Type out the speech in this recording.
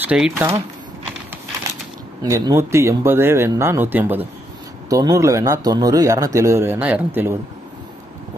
ஸ்ட்ரெயிட்டாக இங்கே 180 வேணுன்னா 180, 90ல் வேணால் 90, 270 வேணால் 270.